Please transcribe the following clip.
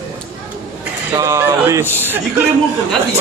자, 우리 이그래 먹고.